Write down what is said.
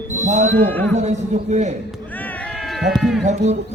4조 오산의 시족구에 각팀 장군.